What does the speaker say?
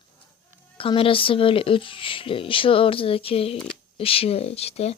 Kamerası böyle üçlü. Şu ortadaki ışığı işte.